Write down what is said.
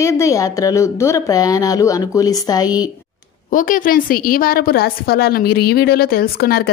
తీర్థయాత్రలు, దూర ప్రయాణాలు అనుకూలిస్తాయి. ఓకే ఫ్రెండ్స్, ఈ వారపు రాశి ఫలాలను మీరు ఈ వీడియోలో తెలుసుకున్నారు కదా.